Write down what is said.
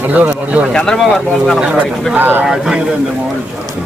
Chandrababu.